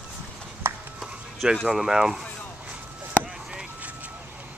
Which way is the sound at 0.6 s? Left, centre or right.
Right.